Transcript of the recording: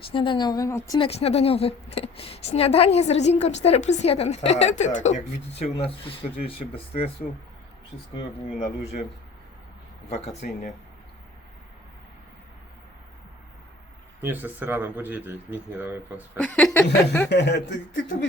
Śniadaniowy, odcinek śniadaniowy. Śniadanie z rodzinką 4+1. Tak. Jak widzicie, u nas wszystko dzieje się bez stresu. Wszystko robimy na luzie, wakacyjnie. Mnie wszyscy rano budzili, nikt nie dał mi pospać. Ty to.